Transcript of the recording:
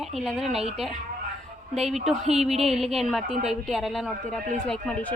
ಇಲ್ಲಾಂದರೆ ನೈಟೇ. ದಯವಿಟ್ಟು ಈ ವಿಡಿಯೋ ಇಲ್ಲಿಗೆ ಎಂಡ್ ಮಾಡ್ತೀನಿ. ದಯವಿಟ್ಟು ಯಾರೆಲ್ಲ ನೋಡ್ತೀರಾ, ಪ್ಲೀಸ್ ಲೈಕ್ ಮಾಡಿ.